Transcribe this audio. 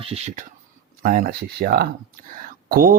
శిష్యుడు. నాయన శిష్య,